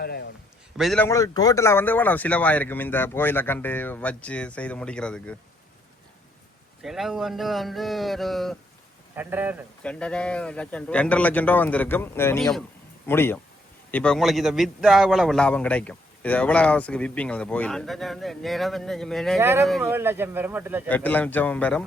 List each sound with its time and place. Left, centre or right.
0.0 s a sound: left
0.8 s speech: centre
6.8 s a man's voice: centre
9.8 s a man's voice: centre
19.4 s speech: centre
20.8 s speech: centre